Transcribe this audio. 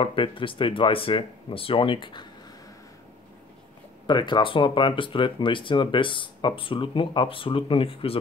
RP320 на Sionic. Прекрасно направен пистолет, наистина без абсолютно, абсолютно никакви.